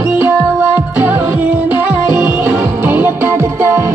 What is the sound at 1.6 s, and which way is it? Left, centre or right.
Music, right.